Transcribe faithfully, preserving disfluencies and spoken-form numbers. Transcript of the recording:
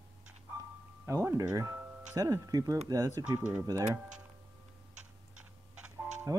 I wonder, is that a creeper? Yeah, that's a creeper over there. I